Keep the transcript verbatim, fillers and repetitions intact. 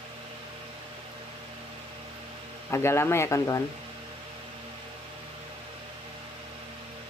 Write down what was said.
Agak lama ya kawan-kawan.